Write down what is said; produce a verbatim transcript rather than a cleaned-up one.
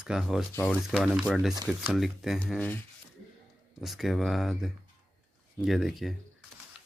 इसका horse power, इसके बारे में पूरा डिस्क्रिप्शन लिखते हैं। उसके बाद ये देखिए।